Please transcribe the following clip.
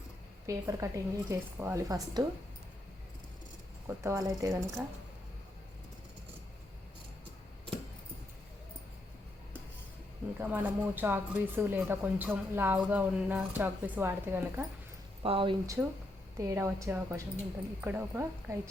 Paper cutting చేసుకోవాలి first, కొత్త వాళ్ళైతే కనుక. ఇంకా మనము చాక్ పీసు లేదా కొంచెం లావుగా ఉన్న చాక్ పీస్ వాడితే కనుక పావు ఇంచు తేడా వచ్చే అవకాశం ఉంటుంది. ఇక్కడ ఒక